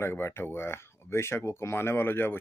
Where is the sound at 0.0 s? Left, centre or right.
Left.